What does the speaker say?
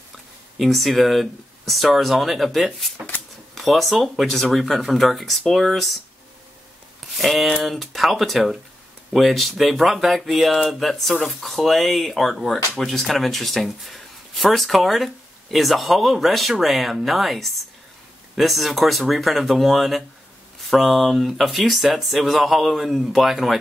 You can see the stars on it a bit. Plusle, which is a reprint from Dark Explorers. And Palpitoad, which they brought back the that sort of clay artwork, which is kind of interesting. First card is a Holo Reshiram. Nice. This is, of course, a reprint of the one from a few sets. It was a holo in black and white.